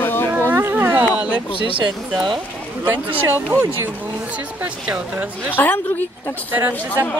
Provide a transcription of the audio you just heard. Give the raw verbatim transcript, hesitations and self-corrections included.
No, ale przyszedł, co? W końcu się obudził, bo mu się spać chciało. Teraz wyszedł. A ja mam drugi. Tak. Teraz.